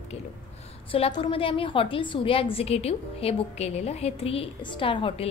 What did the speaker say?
गेलो. सोलापूरमध्ये आम्ही हॉटेल सूर्या एक्झिक्युटिव्ह हे बुक केलेलं. हे 3 स्टार हॉटेल.